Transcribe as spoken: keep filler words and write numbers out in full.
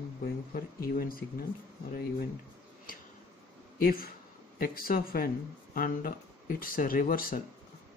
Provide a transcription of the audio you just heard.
Going for even signal or even. If x of n and its reversal.